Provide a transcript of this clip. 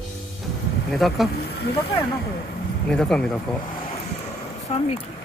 メダカ？メダカやな、これ。メダカ、メダカ。 3匹。